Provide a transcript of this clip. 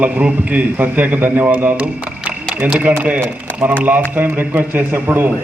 గ్రూప్కి ప్రత్యేక ధన్యవాదాలు. ఎందుకంటే మనం last time request చేసేప్పుడు.